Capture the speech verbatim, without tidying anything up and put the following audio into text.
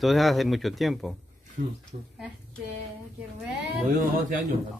Entonces hace mucho tiempo. Este, quiero ver. Como de unos once años.